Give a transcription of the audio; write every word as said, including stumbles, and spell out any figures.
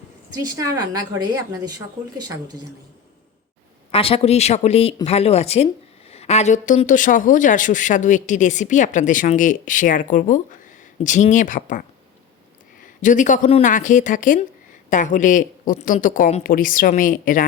তৃষ্ণা রান্নাঘরে আপনাদের সকলকে স্বাগত জানাই। আশা করি সকলেই ভালো আছেন। আজ অত্যন্ত সহজ আর সুস্বাদু একটি রেসিপি আপনাদের সঙ্গে শেয়ার করব, ঝিঙে ভাপা। যদি কখনো না খেয়ে থাকেন তাহলে অত্যন্ত কম পরিশ্রমে।